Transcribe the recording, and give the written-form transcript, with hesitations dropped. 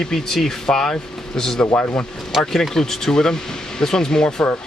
PPT5. This is the wide one. Our kit includes two of them. This one's more for